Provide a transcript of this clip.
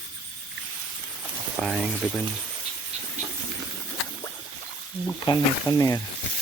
ปลายังไปเบิ่ง พันให้พันแม่